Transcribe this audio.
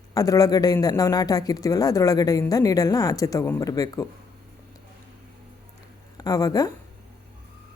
ಅದರೊಳಗಡೆಯಿಂದ ನಾವು ನಾಟ್ ಹಾಕಿರ್ತೀವಲ್ಲ, ಅದರೊಳಗಡೆಯಿಂದ ನೀಡಲ್ನ ಆಚೆ ತೊಗೊಂಬರ್ಬೇಕು. ಆವಾಗ.